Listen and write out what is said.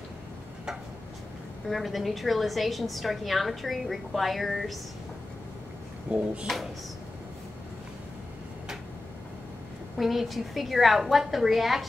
Remember, the neutralization stoichiometry requires moles. We need to figure out what the reaction